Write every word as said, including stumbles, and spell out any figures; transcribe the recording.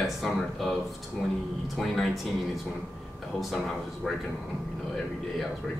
That summer of twenty, twenty nineteen is when the whole summer I was just working on them. You know, every day I was working.